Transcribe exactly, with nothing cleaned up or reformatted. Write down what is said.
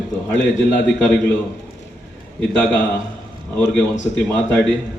ಹಳೆ ಜಿಲ್ಲಾಧಿಕಾರಿಗಳು ಇದ್ದಾಗ ಅವ್ರಿಗೆ ಒಂದ್ಸತಿ ಮಾತಾಡಿ.